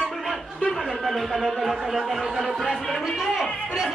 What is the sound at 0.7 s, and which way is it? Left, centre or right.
Speech, centre.